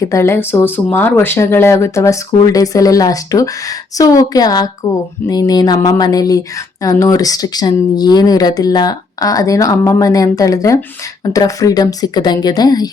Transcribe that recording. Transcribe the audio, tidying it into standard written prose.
ಇದ್ದಾಳೆ. ಸೊ ಸುಮಾರು ವರ್ಷಗಳೇ ಆಗುತ್ತವ ಸ್ಕೂಲ್ ಡೇಸಲ್ಲೆಲ್ಲ ಅಷ್ಟು. ಸೊ ಓಕೆ, ಹಾಕು, ನೀನೇನು ಅಮ್ಮ ಮನೇಲಿ ನೋ ರಿಸ್ಟ್ರಿಕ್ಷನ್ ಏನು ಇರೋದಿಲ್ಲ. ಅದೇನೋ ಅಮ್ಮ ಮನೆ ಅಂತ ಹೇಳಿದ್ರೆ ಒಂಥರ ಫ್ರೀಡಮ್ ಸಿಕ್ಕದಂಗಿದೆ.